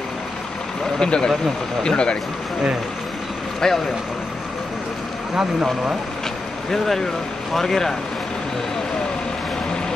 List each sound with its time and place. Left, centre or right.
0.9 s speech: left
3.6 s speech: centre
5.3 s speech: right
6.7 s speech: centre